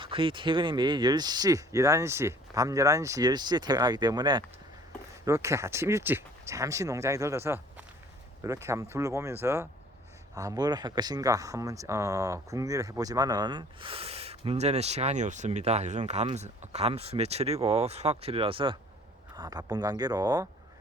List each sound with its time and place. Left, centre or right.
0.0 s speech: right